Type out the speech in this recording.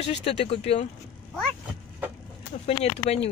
Скажи, что ты купил? Вот. Нет, воню.